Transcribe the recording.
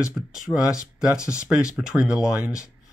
That's the space between the lines.